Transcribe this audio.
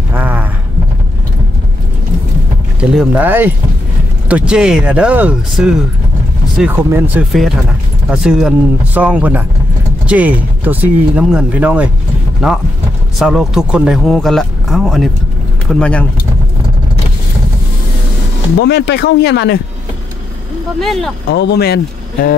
ຈະລືມໄດ໋ ຕົວເຈນະເດີ ຊື່ຄອມເມັນ ຊື່ເຟສຫັ້ນນະ ຊື່ອັນຊ່ອງເພິ່ນນະ ເຈ ຕົວສີນ້ຳເງິນ ພີ່ນ້ອງເອີຍເນາະ. ຊາວໂລກທຸກຄົນໄດ້ຮູ້ກັນລະ. ເອົ້າ ອັນນີ້ເພິ່ນມາຫຍັງນີ້? ບໍ່ແມ່ນໄປເຂົ້າໂຮງຮຽນມານີ້? ບໍ່ແມ່ນຫຼອກ. ໂອ້ ບໍ່ແມ່ນ.